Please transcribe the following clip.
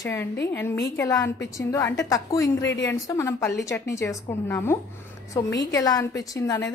చేయండి. అండ్ మీకు ఎలా అనిపించిందో, అంటే తక్కువ ఇంగ్రీడియంట్స్తో మనం పల్లీ చట్నీ చేసుకుంటున్నాము. సో మీకు ఎలా అనిపించింది అనేది.